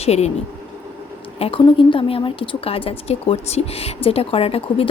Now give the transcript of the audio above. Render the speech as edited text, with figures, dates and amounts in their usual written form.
সেরে নিই। এখনও কিন্তু আমি আমার কিছু কাজ আজকে করছি, যেটা করাটা খুবই।